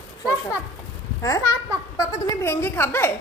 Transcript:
শসা। হ্যাঁ পাপা, তুমি ভেন্ডি খাবে?